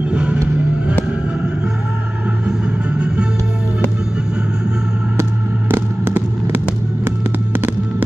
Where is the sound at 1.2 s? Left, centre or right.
Centre.